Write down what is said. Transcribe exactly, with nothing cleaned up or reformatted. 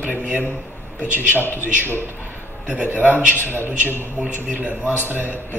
Premiem pe cei șaptezeci și opt de veterani și să le aducem mulțumirile noastre.